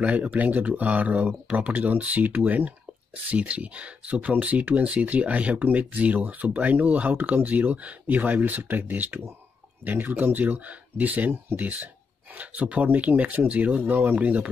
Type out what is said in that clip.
applying the properties on C2 and C3. So from C2 and C3 I have to make 0. So I know how to come 0. If I will subtract these two, then it will come 0, this and this. So for making maximum 0, now I'm doing the